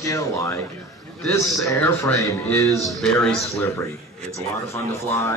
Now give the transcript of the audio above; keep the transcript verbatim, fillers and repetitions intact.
Scale-like, this airframe is very slippery. It's a lot of fun to fly.